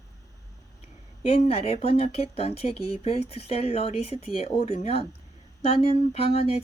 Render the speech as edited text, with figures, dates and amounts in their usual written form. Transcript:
옛날에 번역했던 책이 베스트셀러 리스트에 오르면 나는 방 안에